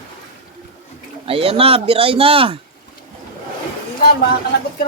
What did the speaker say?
Ayan na, biray na. Ilan, makakalagot ka.